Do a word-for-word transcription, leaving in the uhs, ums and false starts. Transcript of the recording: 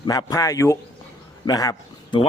นะครับพายุ นะครับ